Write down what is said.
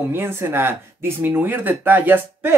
Comiencen a disminuir de tallas, pero